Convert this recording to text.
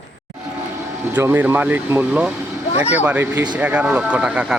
জমির মালিক মূল্য একেবারে ফিস 11 লক্ষ টাকা।